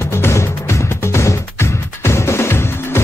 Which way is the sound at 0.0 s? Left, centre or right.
Left.